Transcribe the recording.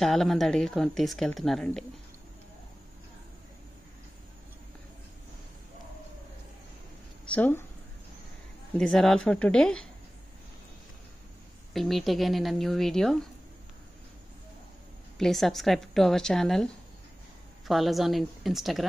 చాలామంది అడిగి కొని తీసుకెళ్తున్నారండి. So these are all for today. We'll meet again in a new video. Please subscribe to our channel, follow us on Instagram.